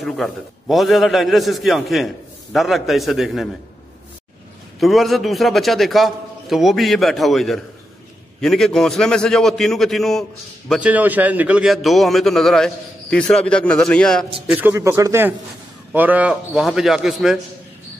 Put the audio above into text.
शुरू कर देता। बहुत ज़्यादा डेंजरस इसकी आंखें हैं, डर लगता है इसे देखने में। तो व्यूअर्स, दूसरा बच्चा देखा तो वो भी ये बैठा हुआ इधर, यानी कि घोंसले में से जब वो तीनों के तीनों बच्चे जो शायद निकल गया, दो हमें तो नजर आए, तीसरा अभी तक नजर नहीं आया। इसको भी पकड़ते हैं और वहां पे जाके उसमें।